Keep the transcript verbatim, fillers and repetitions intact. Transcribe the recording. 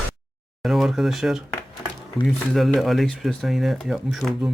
Merhaba arkadaşlar. Bugün sizlerle AliExpress'ten yine yapmış olduğum